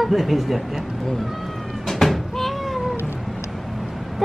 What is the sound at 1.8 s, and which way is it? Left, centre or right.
Cat, centre.